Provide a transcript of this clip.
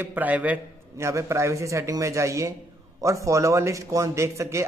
Private, यहाँ पे privacy setting में जाइए और फॉलोअर लिस्ट कौन देख सके।